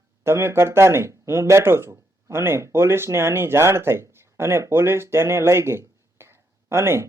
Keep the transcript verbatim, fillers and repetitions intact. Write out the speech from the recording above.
તમે કરતા નહીં, હું બેઠો છું. અને પોલીસને આની જાણ થઈ અને પોલીસ તેને લઈ ગઈ અને.